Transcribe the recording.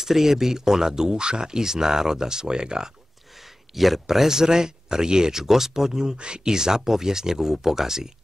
Istrijebi ona duša iz naroda svojega, jer prezre riječ Gospodnju i zapovijest njegovu pogazi.